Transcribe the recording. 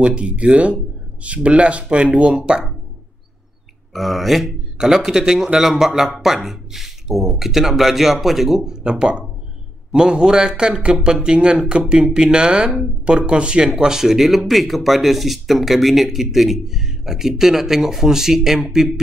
23, 11.24. Kalau kita tengok dalam bab 8 ni, oh, kita nak belajar apa cikgu? Nampak? Menghuraikan kepentingan kepimpinan perkongsian kuasa. Dia lebih kepada sistem kabinet kita ni. Kita nak tengok fungsi MPP.